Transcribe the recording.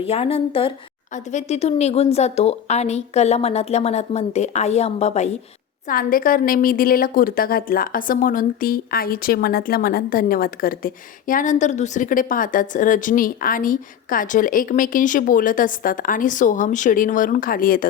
यानंतर अद्वैत तिथून निघून जातो आणि कला मनातल्या मनात म्हणते, आई अंबाबाई, चांदेकरने मी दिलेला कुर्ता घातला, असं म्हणून ती आईचे मनातल्या मनात धन्यवाद करते. यानंतर दुसरीकडे पाहताच रजनी आणि काजल एकमेकींशी बोलत असतात आणि सोहम शिडींवरून खाली येत.